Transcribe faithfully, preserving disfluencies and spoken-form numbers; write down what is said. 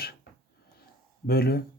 Bölü.